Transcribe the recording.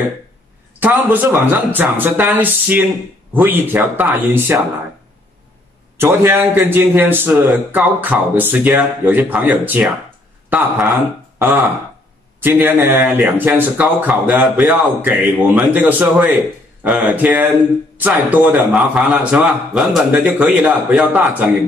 它不是往上涨，是担心会一条大阴下来。昨天跟今天是高考的时间，有些朋友讲大盘啊，今天呢两天是高考的，不要给我们这个社会添再多的麻烦了，是吧？稳稳的就可以了，不要大涨也。